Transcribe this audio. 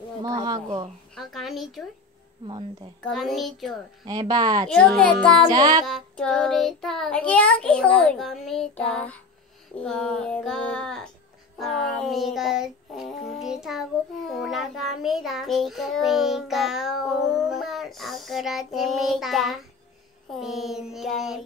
뭐 하고? 아, 거미줄? 뭔데? 거미줄. 해봐. 시작. 줄을 타고 올라갑니다. 거미가 줄을 타고 올라갑니다. 비가 오면 아그라집니다.